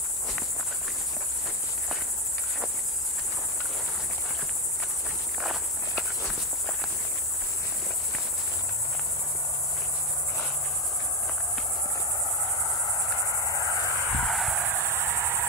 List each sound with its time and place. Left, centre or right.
5.4 s insect: centre
13.5 s cricket: left
14.0 s a sound: centre
14.6 s cricket: right